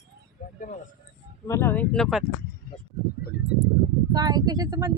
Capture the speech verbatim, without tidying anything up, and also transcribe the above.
मला होय, नको आता. काय कशाचं मंदिर?